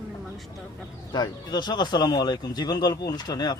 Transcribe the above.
মানুষ দরকার। তাই দর্শক, আসসালামু আলাইকুম। জীবন গল্প অনুষ্ঠানে।